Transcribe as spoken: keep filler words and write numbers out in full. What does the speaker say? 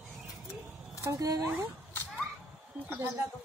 हम किधर जाएंगे? हम किधर?